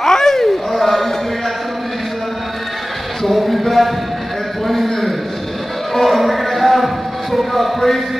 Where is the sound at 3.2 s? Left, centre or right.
Centre.